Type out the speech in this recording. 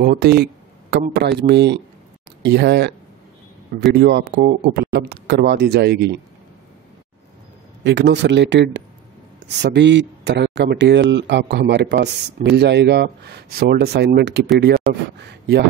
बहुत ही कम प्राइस में यह वीडियो आपको उपलब्ध करवा दी जाएगी। इग्नू से रिलेटेड सभी तरह का मटेरियल आपको हमारे पास मिल जाएगा। सोल्ड असाइनमेंट की PDF या।